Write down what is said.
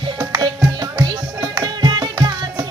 দেখি কৃষ্ণচূড়ার গাছে।